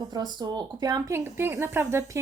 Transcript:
Po prostu kupiłam naprawdę.